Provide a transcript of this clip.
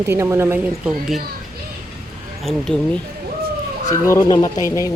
Tingnan mo naman yung tubig. Ang dumi. Siguro namatay na yung